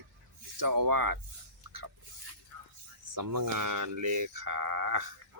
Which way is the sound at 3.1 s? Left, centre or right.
Right.